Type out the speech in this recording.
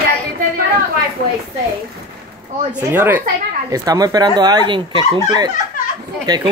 A ti te dieron cuál fue 6. Oye, Señores, estamos esperando a alguien que cumple.